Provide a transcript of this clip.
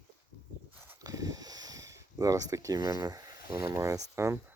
Зараз такий в мене вона має стан.